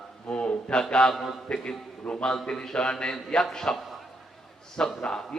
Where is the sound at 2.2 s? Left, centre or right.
Centre.